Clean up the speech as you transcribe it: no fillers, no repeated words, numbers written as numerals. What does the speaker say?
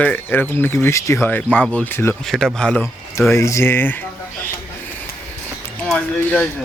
এরকম নাকি বৃষ্টি হয়, মা বলছিল, সেটা ভালো। তো এই যে।